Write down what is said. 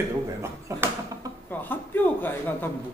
6やな。発表会が多分僕。